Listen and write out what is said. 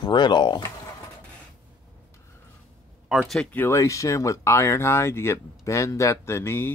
Brittle. Articulation with Ironhyde, you get bend at the knee.